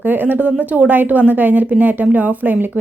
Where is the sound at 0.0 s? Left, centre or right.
Right.